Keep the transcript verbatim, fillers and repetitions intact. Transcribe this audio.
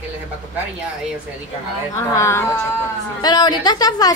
Que les va a tocar y ya ellos se dedican a ver toda la noche, por decir. Pero ahorita está fácil.